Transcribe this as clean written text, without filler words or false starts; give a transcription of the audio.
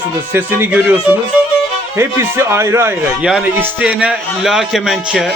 Sesini görüyorsunuz. Hepsi ayrı ayrı. Yani isteyene la kemençe,